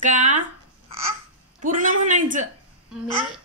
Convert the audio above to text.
का पूर्ण म्हणायचं. मी.